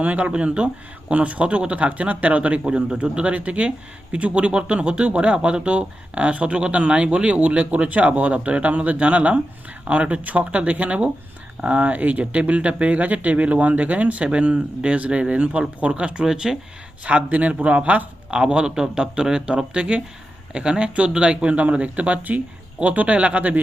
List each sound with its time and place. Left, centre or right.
0.0 s speech: right
17.0 s speech: right